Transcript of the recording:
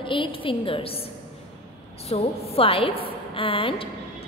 8 fingers. So 5 and